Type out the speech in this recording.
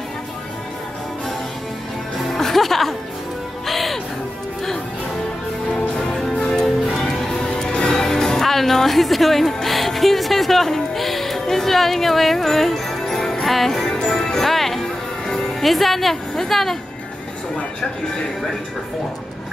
I don't know what he's doing. He's just running. He's running away from me. Alright. Alright. He's down there. He's down there. So while Chucky is getting ready to perform,